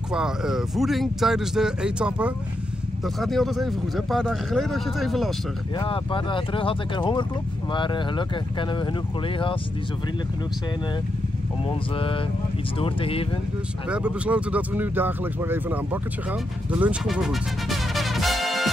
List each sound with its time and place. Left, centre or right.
0.1 s speech: centre
5.8 s speech: centre
11.6 s speech: centre
13.8 s speech: centre